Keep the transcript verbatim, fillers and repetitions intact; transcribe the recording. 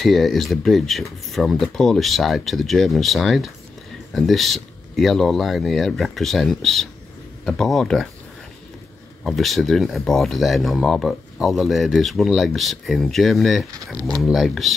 Here is the bridge from the Polish side to the German side, and this yellow line here represents a border. Obviously there isn't a border there no more, but all the ladies, one leg's in Germany and one leg's.